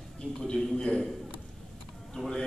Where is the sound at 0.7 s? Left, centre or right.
Centre.